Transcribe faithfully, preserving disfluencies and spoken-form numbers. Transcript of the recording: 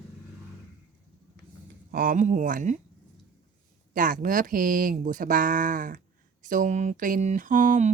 หอมหวน จากเนื้อเพลงบุษบา ส่งกลิ่นหอม